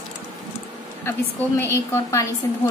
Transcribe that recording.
अब इसको मैं एक और पानी से धो।